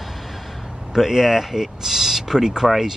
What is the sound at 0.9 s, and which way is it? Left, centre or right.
Speech, centre.